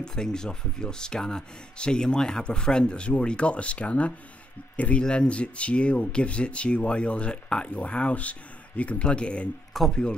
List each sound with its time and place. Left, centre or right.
0.0 s speech: centre; by 5.0 s left
5.0 s speech: centre
9.8 s speech: centre